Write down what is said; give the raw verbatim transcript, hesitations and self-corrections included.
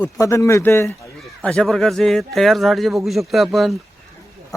उत्पादन मिळते. अशा प्रकारचे तयार झाड जे बघू शकतो आपण.